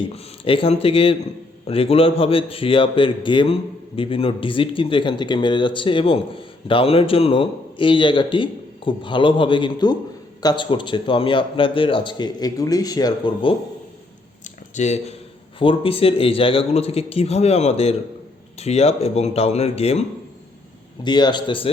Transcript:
এখান থেকে রেগুলারভাবে থ্রি আপের গেম বিভিন্ন ডিজিট কিন্তু এখান থেকে মেরে যাচ্ছে এবং ডাউনের জন্য এই জায়গাটি খুব ভালোভাবে কিন্তু কাজ করছে। তো আমি আপনাদের আজকে এগুলিই শেয়ার করব যে ফোর পিসের এই জায়গাগুলো থেকে কিভাবে আমাদের থ্রি আপ এবং ডাউনের গেম দিয়ে আসতেছে।